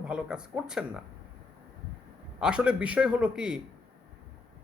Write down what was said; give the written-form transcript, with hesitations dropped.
ভালো কাজ করছেন না। আসলে বিষয় হলো কি,